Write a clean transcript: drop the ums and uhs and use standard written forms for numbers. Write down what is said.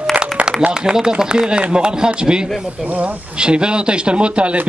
לארכיאולוג הבכיר מורן חג'בי, שהעביר לנו את ההשתלמות על.